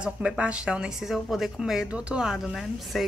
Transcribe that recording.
Vão comer pastel, nem sei se eu vou poder comer do outro lado, né? Não sei.